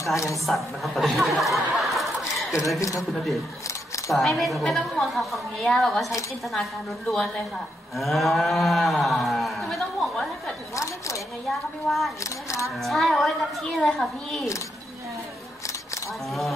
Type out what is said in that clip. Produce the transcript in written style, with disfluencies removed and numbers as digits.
กายังสั่นนะครับตอนนี้ เกิดอะไรขึ้นครับคุณณเดชน์ ไม่ต้องห่วงค่ะของยาย่าแบบว่าใช้จินตนาการล้วนๆเลยค่ะ คือไม่ต้องห่วงว่าถ้าเกิดถึงว่าไม่สวยยังไงย่าก็ไม่ว่าอย่างนี้ใช่ไหมคะ ใช่โอ้ยเต็มที่เลยค่ะพี่ อ่า